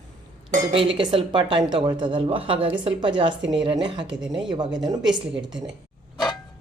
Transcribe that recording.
ಇದು ಬೇಯಲಿಕ್ಕೆ ಸ್ವಲ್ಪ ಟೈಮ್ ತೊಗೊಳ್ತದಲ್ವ, ಹಾಗಾಗಿ ಸ್ವಲ್ಪ ಜಾಸ್ತಿ ನೀರನ್ನೇ ಹಾಕಿದ್ದೇನೆ. ಇವಾಗ ಇದನ್ನು ಬೇಯಿಸ್ಲಿಕ್ಕೆ ಇಡ್ತೇನೆ.